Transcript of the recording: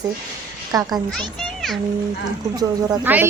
काकांच्या आणि ती खूप जोरजोरात रडत.